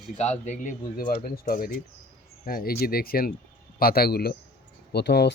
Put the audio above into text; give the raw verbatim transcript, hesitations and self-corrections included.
গাছ দেখলেই বুঝতে পারবেন স্ট্রবেরির। হ্যাঁ, এই যে দেখছেন পাতাগুলো প্রথম অবস্থায়।